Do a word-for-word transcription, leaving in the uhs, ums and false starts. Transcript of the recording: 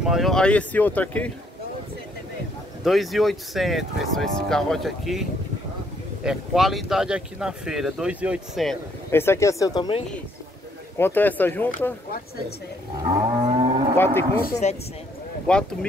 Maior. Aí esse outro aqui? dois e oitocentos, pessoal. Esse garrote aqui é qualidade aqui na feira, dois e oitocentos. Esse aqui é seu também? Isso. Quanto é essa junta? quatro e setecentos. Quatro e quanto? setecentos. Quatro mil.